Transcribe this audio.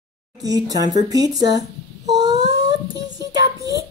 Time for pizza. Oh, pizza.